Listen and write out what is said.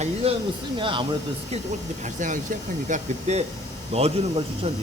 한 1년 정도 쓰면 아무래도 스케일이 조금씩 발생하기 시작하니까 그때 넣어주는 걸 추천드립니다.